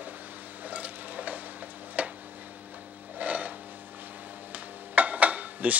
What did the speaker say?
Dus.